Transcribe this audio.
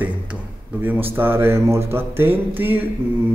Dobbiamo stare molto attenti.